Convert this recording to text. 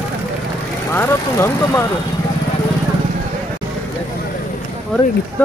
मारो तुम, हम तो मारो। अरे इतना।